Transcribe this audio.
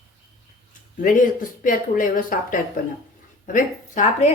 வெளியே கிறிஸ்பியாக இருக்கு, உள்ளே எவ்வளோ சாஃப்டாக இருப்பாங்க. அப்படியே சாப்பிடே.